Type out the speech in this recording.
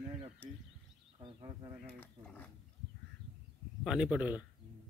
नाही का, ती खळखळ करायला सोडलं. पाणी पडवलं.